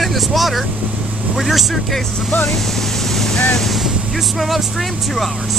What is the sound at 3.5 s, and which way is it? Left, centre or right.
Speech, centre.